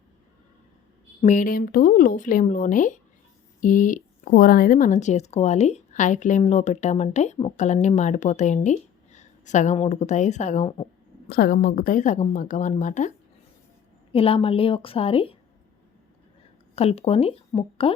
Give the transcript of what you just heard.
Medium to లో ఫ్లేమ్లోనే ఈ కూర అనేది మనం చేసుకోవాలి. హై ఫ్లేమ్లో పెట్టామంటే ముక్కలన్నీ మాడిపోతాయండి. సగం ఉడుకుతాయి, సగం మగ్గుతాయి, సగం మగ్గమన్నమాట. ఇలా మళ్ళీ ఒకసారి కలుపుకొని ముక్క.